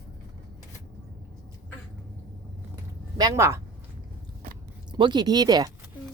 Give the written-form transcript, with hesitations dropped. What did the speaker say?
แบ่งบ่บ่ขี้ที่แต่